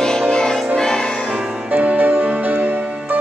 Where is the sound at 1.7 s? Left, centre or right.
Right.